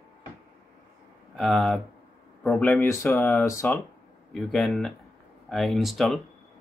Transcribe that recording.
Problem is solved. You can install.